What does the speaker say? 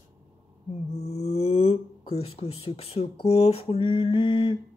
Qu'est-ce que c'est que ce coffre, Lulu?